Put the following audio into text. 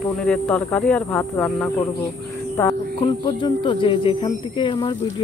পনিরের তরকারি আর ভাত রান্না করব। ততক্ষণ পর্যন্ত যে যেখান থেকে আমার ভিডিও।